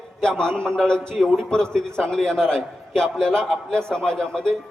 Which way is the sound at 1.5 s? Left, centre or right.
Centre.